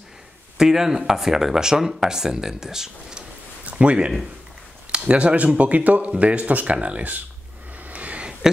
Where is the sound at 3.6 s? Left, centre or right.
Right.